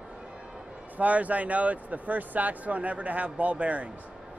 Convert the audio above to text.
As far as I know, it's the first saxophone ever to have ball bearings.